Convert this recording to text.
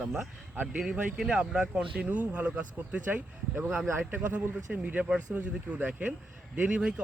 না। আর ডেনি ভাইকে নিয়ে আমরা কন্টিনিউ ভালো কাজ করতে চাই। এবং আমি আরেকটা কথা বলতে চাই, মিডিয়া পার্সনও যদি কেউ দেখেন, ডেনি ভাইকে।